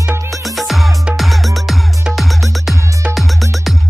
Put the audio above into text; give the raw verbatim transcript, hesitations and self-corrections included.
(no speech)